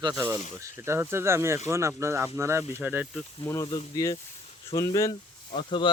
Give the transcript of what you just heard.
কথা বলবো সেটা হচ্ছে যে আমি এখন আপনারা বিষয়টা একটু মনোযোগ দিয়ে শুনবেন অথবা।